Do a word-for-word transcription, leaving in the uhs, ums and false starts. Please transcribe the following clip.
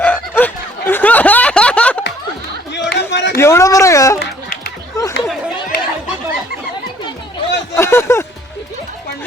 एवढं बरं का?